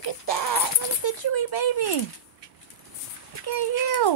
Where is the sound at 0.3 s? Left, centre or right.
Left.